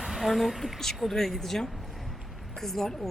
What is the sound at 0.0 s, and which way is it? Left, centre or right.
A woman's voice, centre.